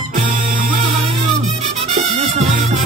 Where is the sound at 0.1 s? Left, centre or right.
Right.